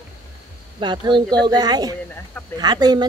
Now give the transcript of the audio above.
Và thương cô gái. Thả tim.